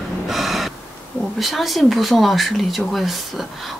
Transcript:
我不相信不送老师礼就会死。